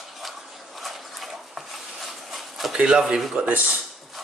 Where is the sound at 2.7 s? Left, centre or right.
Centre.